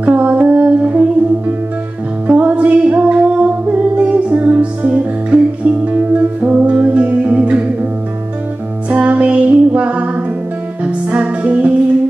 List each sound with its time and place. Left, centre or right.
0.0 s mantra: right
2.2 s music: right
8.9 s music: centre